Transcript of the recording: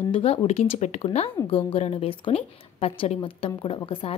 ముందుగా ఉడికించి పెట్టుకున్న గోంగూరను వేసుకొని పచ్చడి మొత్తం కూడా ఒకసారి.